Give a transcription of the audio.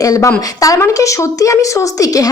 Album. তার মানে কি সত্যি আমি স্বস্তিক?